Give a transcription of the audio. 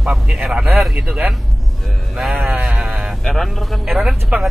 Apa mungkin Air Runner gitu kan? Nah, Air Runner kan. Air Runner Jepang kan?